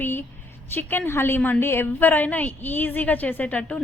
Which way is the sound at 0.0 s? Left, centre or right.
Left.